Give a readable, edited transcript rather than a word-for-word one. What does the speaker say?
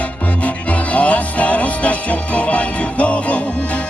A starosta ściopko bandziuchowo.